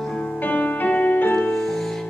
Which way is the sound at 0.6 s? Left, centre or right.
Left.